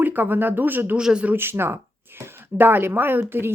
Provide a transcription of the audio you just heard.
Вона дуже-дуже зручна. Далі маю.